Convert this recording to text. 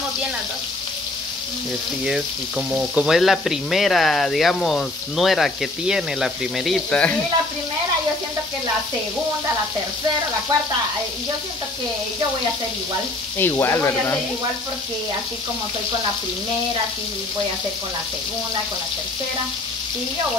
Bien las dos. Así es, y como es la primera, digamos, nuera que tiene, la primerita. Sí, la primera, yo siento que la segunda, la tercera, la cuarta, yo siento que yo voy a ser igual. Igual, ¿verdad? Yo voy a ser igual porque así como soy con la primera, así voy a ser con la segunda, con la tercera. Y yo voy.